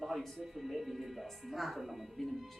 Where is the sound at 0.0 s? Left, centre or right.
Centre.